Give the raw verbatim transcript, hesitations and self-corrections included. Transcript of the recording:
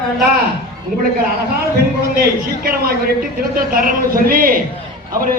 வேண்டாம், உங்களுக்கு அழகான பெண் குழந்தை சீக்கிரமாக ஒரு எட்டு தினத்தில் தரணும்னு சொல்லி அவர்.